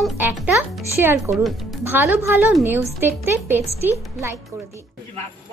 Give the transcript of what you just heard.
একটা শেয়ার করুন। ভালো ভালো নিউজ দেখতে পেজটি লাইক করে দিন।